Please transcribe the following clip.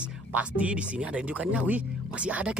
Pasti di sini ada indukannya. Wih, masih ada.